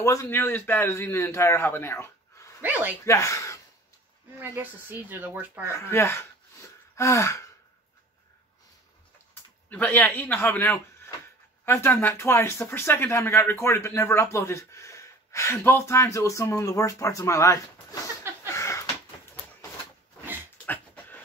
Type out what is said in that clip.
It wasn't nearly as bad as eating an entire habanero. Really? Yeah. I guess the seeds are the worst part, huh? Yeah. But yeah, eating a habanero, I've done that twice. The second time I got recorded but never uploaded. And both times it was some of the worst parts of my life.